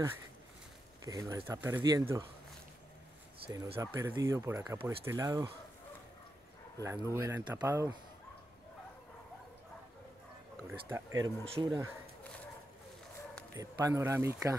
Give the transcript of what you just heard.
Que se nos está perdiendo. Se nos ha perdido por acá, por este lado. La nube la han tapado. Con esta hermosura de panorámica.